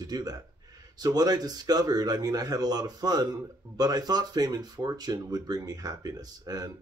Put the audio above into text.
To do that. So what I discovered, I mean, I had a lot of fun, but I thought fame and fortune would bring me happiness. And